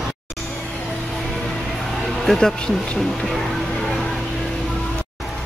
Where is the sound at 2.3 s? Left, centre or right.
Centre.